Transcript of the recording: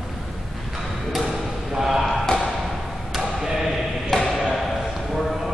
Beautiful shot. Okay, you get a score.